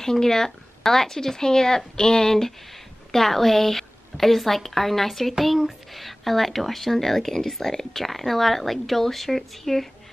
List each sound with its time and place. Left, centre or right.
0.0 s speech: centre